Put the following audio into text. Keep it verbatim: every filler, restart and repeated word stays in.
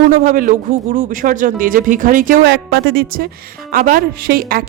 পূর্ণভাবে লঘু গুরু বিসর্জন দিয়ে যে ভিখারিকেও এক পাতে দিচ্ছে, আবার সেই এক।